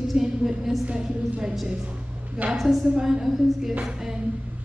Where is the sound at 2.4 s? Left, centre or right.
Right.